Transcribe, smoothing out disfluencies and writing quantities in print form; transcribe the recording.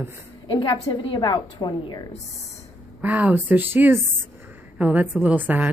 In captivity about 20 years. Wow, so she is, oh, that's a little sad.